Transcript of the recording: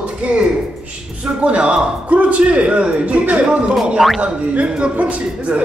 어떻게 쓸 거냐. 그렇지. 네, 이제 근데 그런 의문이 항상 이제 있는 예를 들어 거죠. 펀치 했을 때.